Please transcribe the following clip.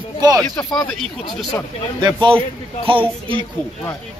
God. Is the Father equal to the Son? They're both co-equal. Right.